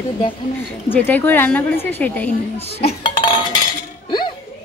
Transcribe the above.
যেটাই করে রান্না করেছে সেটাই নিয়ে এসছে।